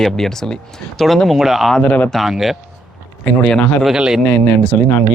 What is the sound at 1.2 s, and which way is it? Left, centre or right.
Speech, centre.